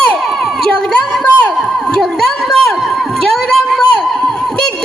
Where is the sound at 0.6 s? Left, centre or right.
Centre.